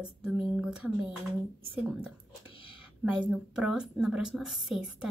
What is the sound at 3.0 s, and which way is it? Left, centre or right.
A woman's voice, centre.